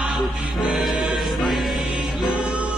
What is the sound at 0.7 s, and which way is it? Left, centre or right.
Music, centre.